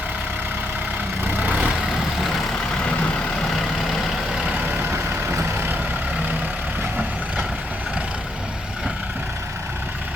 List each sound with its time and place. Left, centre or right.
1.3 s vehicle: right
4.8 s vehicle: right